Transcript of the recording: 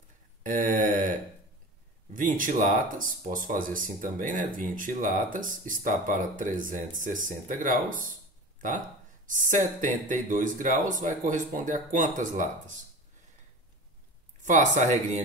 20 latas, posso fazer assim também, né? 20 latas está para 360 graus, tá? 72 graus vai corresponder a quantas latas? Faça a regrinha.